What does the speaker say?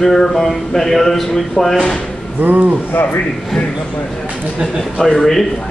Among many others will be playing. Boo! Not reading. Reading, not playing. Oh, you're reading?